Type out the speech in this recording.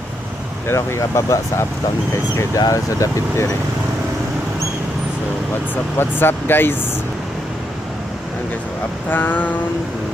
Pero ako ikababa sa Uptown, guys, kay daar sa dapit dire. So what's up, guys? Ayan guys, so Uptown.